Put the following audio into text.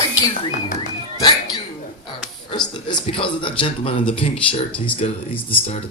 Thank you. Thank you. Our first, it's because of that gentleman in the pink shirt. He's the start of